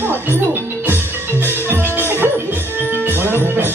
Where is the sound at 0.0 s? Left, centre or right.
Right.